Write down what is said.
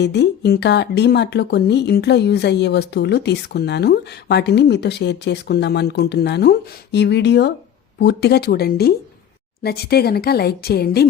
ఇది ఇంకా డీమార్ట్లో కొన్ని ఇంట్లో యూజ్ అయ్యే వస్తువులు తీసుకున్నాను. వాటిని మీతో షేర్ చేసుకుందాం అనుకుంటున్నాను. ఈ వీడియో పూర్తిగా చూడండి. నచ్చితే గనక లైక్ చేయండి.